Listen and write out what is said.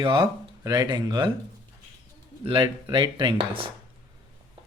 Of right angle right triangles.